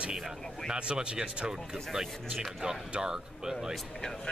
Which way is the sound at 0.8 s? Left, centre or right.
Right.